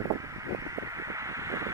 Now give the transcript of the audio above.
(no speech)